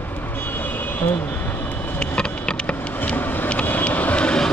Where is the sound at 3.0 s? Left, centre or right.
Left.